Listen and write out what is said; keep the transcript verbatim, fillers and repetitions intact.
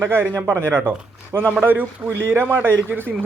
കാര്യം ഞാൻ പറഞ്ഞുതരാം കേട്ടോ. അപ്പോൾ നമ്മുടെ ഒരു പുലിയുടെ മടയിലേക്ക് ഒരു സിംഹം.